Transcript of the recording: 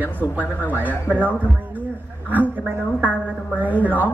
ยงสูงไปไม่ค่อยไหวแล้ว มันร้องทำไมเนี่ยจะมาร้องตามเราทำไม ร้อง